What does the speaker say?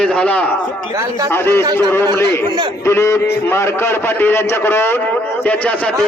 झाला. आदेश चोरमले, दिलीप मारकड पाटील यांच्याकडून त्याच्यासाठी.